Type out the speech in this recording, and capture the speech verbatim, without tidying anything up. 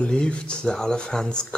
Believed the elephants.